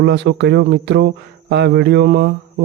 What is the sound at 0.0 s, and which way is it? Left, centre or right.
Speech, right.